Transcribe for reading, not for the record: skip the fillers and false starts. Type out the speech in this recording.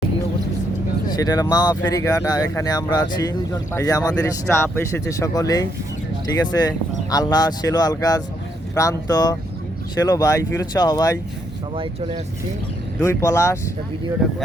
সেটা হলো মাওয়া ফেরিঘাট। আর এখানে আমরা আছি, এই যে আমাদের স্টাফ এসেছে সকলেই, ঠিক আছে। আল্লাহ, সেলো আলকাজ, প্রান্ত, সেলো ভাই, ফিরোজ শাহ ভাই, সবাই চলে আসছি। দুই পলাশ। ভিডিওটা।